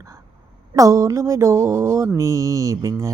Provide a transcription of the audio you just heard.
โดนหรือไม่โดน นี่เป็นไง